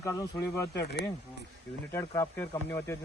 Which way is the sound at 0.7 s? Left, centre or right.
Left.